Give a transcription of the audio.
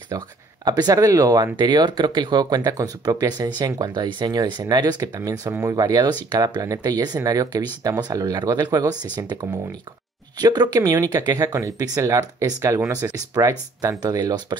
Dog. A pesar de lo anterior, creo que el juego cuenta con su propia esencia en cuanto a diseño de escenarios, que también son muy variados y cada planeta y escenario que visitamos a lo largo del juego se siente como único. Yo creo que mi única queja con el pixel art es que algunos sprites, tanto de los